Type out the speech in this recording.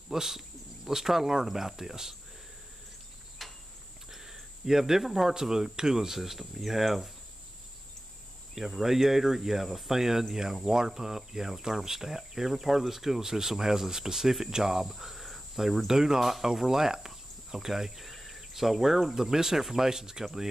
Let's try to learn about this. You have different parts of a cooling system. You have a radiator, you have a fan, you have a water pump, you have a thermostat. Every part of this cooling system has a specific job. They do not overlap. Okay, so where the misinformation is coming